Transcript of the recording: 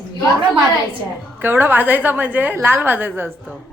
केवढं भाजायचं? केवढा भाजायचा म्हणजे लाल भाजायचा असतो.